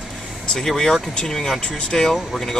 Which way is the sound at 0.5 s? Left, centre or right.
Centre.